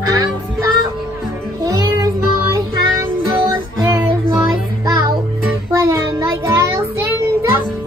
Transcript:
And spout. Here is my handle, here is my spout. When I get cinder.